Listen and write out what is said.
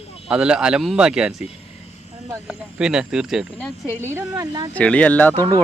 അതെല്ലാം അലമ്പാക്കി ആൻസി. പിന്നെ തീർച്ചയായിട്ടും പിന്നെ ചെളിയിലൊന്നും അല്ലാത്ത ചെളി അല്ലാത്തോണ്ട്.